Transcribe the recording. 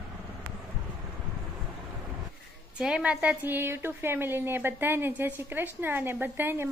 જય માતાજી યુટ્યુબ ફેમિલીને બધાને જય શ્રી કૃષ્ણ અને બધાને.